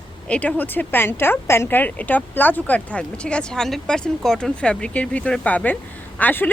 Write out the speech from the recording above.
এটা হচ্ছে প্যান্টটা, প্যান কার্ড, এটা প্লাজো কাট থাকবে, ঠিক আছে? 100% কটন ফ্যাব্রিকের ভিতরে পাবেন। আসলে।